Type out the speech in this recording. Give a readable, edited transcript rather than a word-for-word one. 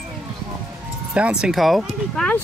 Bouncing, Cole.